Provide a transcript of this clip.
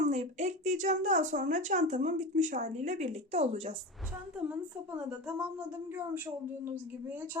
Tamamlayıp ekleyeceğim. Daha sonra çantamın bitmiş haliyle birlikte olacağız. Çantamın sapını da tamamladım. Görmüş olduğunuz gibi.